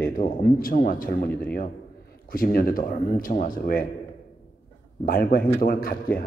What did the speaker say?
엄청 와, 젊은이들이요. 90년대도 엄청 와서. 왜? 말과 행동을 같게.